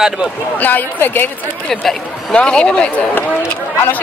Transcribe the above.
No, you could have gave it to give it back. No, give it back to her. I know she.